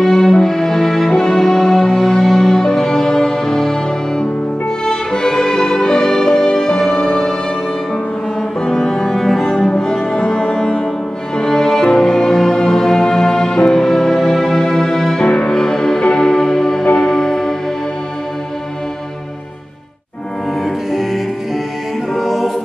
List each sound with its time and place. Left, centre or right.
0.0 s music: centre
8.6 s cello: centre
11.3 s music: centre
15.2 s music: left
15.5 s music: centre
20.9 s music: centre
22.1 s choir: centre